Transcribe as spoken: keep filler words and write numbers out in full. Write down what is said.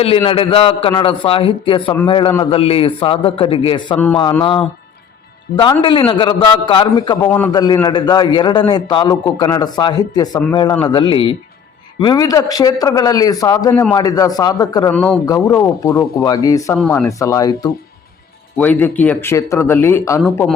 ಲ್ಲಿ ನಡೆದ ಕನ್ನಡ ಸಾಹಿತ್ಯ ಸಮ್ಮೇಳನದಲ್ಲಿ ಸಾಧಕರಿಗೆ ಸನ್ಮಾನ. ದಾಂಡೇಲಿ ನಗರದ ಕಾರ್ಮಿಕ ಭವನದಲ್ಲಿ ನಡೆದ ಎರಡನೇ ತಾಲೂಕು ಕನ್ನಡ ಸಾಹಿತ್ಯ ಸಮ್ಮೇಳನದಲ್ಲಿ ವಿವಿಧ ಕ್ಷೇತ್ರಗಳಲ್ಲಿ ಸಾಧನೆ ಮಾಡಿದ ಸಾಧಕರನ್ನು ಗೌರವಪೂರ್ವಕವಾಗಿ ಸನ್ಮಾನಿಸಲಾಯಿತು. ವೈದ್ಯಕೀಯ ಕ್ಷೇತ್ರದಲ್ಲಿ ಅನುಪಮ.